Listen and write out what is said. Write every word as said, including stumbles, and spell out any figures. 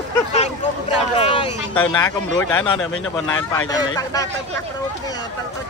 តែគុំព្រះហើយ ទៅណាក៏មិនរួចដែរណោះអ្នកមីងបើណែនប៉ែកយ៉ាងនេះ ទៅដែរទៅផ្លាស់ប្ដូរគ្នាទៅ។